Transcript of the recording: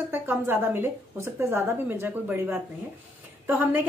सकता है कम ज्यादा मिले, हो सकता है ज्यादा भी मिल जाए, कोई बड़ी बात नहीं है। तो हमने